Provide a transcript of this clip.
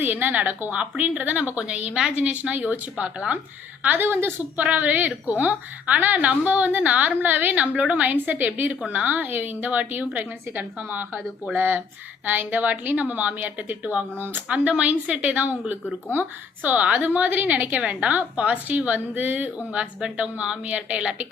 என்ன நடக்கும் அப்படின்றத நம்ம கொஞ்சம் இமேஜினேஷனாக யோசிச்சு பார்க்கலாம். அது வந்து சூப்பராகவே இருக்கும். ஆனால் நம்ம வந்து நார்மலாகவே நம்மளோட மைண்ட் செட் எப்படி இருக்கும்னா, இந்த வாட்டியும் ப்ரெக்னன்சி கன்ஃபார்ம் ஆகாது போல், இந்த வாட்டிலையும் நம்ம மாமியார்கிட்ட திட்டு வாங்கணும், அந்த மைண்ட் செட்டே தான் உங்களுக்கு இருக்கும். ஸோ அது மாதிரி நினைக்க வேண்டாம். பாசிட்டிவ் வந்து உங்கள் ஹஸ்பண்ட்டை, உங்கள் மாமியார்கிட்ட எல்லார்ட்டையும்.